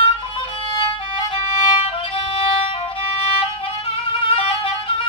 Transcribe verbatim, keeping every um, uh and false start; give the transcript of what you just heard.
(no speech)